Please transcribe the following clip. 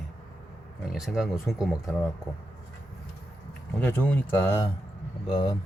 생강근 숨구멍 달아놨고, 종자 좋으니까 한번.